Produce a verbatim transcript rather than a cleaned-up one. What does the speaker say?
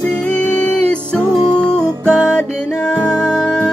Si Sukadena.